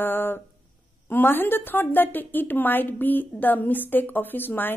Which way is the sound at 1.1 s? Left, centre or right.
Left.